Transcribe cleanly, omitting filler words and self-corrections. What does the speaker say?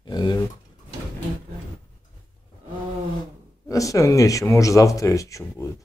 Я говорю, Это, ну, все, нечего, может, завтра если что будет.